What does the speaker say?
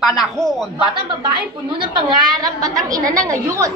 Panahon. Batang babae puno ng pangarap, batang ina na ngayon.